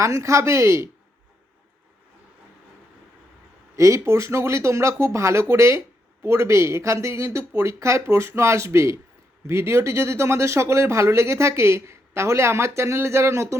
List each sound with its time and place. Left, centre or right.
0.0 s speech: right
3.8 s speech: right